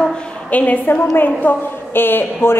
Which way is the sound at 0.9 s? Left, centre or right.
Left.